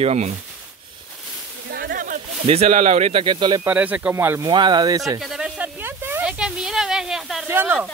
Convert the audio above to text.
Y vámonos. Dice la Laurita que esto le parece como almohada, dice. ¿Para qué debe serpiente? Es que mira, ves, ya está ¿Sí o no?